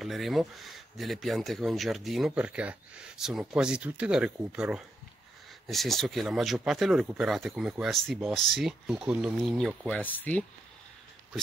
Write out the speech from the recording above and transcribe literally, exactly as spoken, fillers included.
Parleremo delle piante che ho in giardino perché sono quasi tutte da recupero, nel senso che la maggior parte le ho recuperate, come questi bossi, un condominio questi.